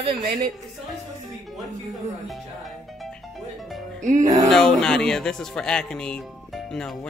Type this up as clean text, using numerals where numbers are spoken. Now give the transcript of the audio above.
7 minutes. It's only supposed to be one cucumber on each eye. What in the world? No. No, Nadia, this is for acne. No, we're